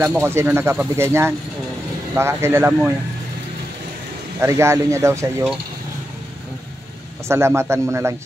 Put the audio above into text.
Alam mo kung sino nagpapabigay niyan? Oo. Baka kilala mo eh. Regalo niya daw sa iyo. Pasalamatan mo na lang.